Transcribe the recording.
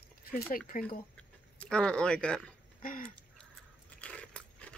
Tastes like Pringle. I don't like it.